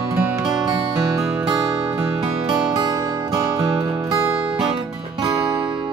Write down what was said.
(no speech)